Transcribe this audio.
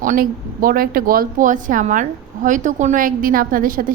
অনেক বড় একটা গল্প আছে আমার, হয়তো কোনো একদিন আপনাদের সাথে।